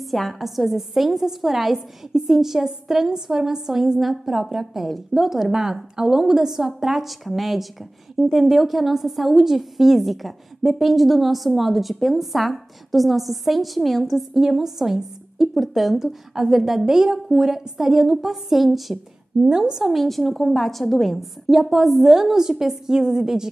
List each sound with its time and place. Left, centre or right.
0.0 s a woman's voice: centre
19.4 s a woman's voice: centre
19.8 s a woman's voice: centre